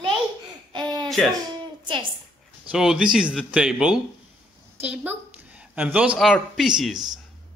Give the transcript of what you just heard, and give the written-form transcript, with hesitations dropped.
Play chess. Chess. So this is the table. Table. And those are pieces.